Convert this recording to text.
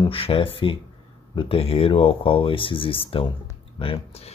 chefe do terreiro ao qual esses estão, né?